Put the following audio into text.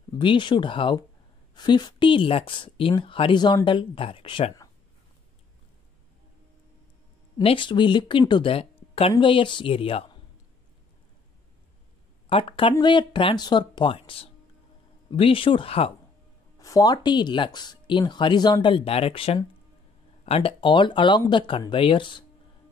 We should have 50 lux in horizontal direction. Next, we look into the conveyors area. At conveyor transfer points, we should have 40 lux in horizontal direction and all along the conveyors.